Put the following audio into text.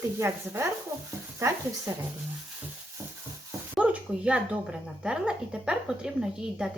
Як зверху, так і всередині. Курочку я добре натерла, і тепер потрібно їй дати.